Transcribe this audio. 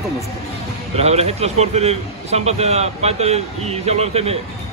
Sko. Það hafa verið heillaspor fyrir sambandið að bæta við í þjálfarateymi.